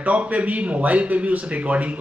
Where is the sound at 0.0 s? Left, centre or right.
Right.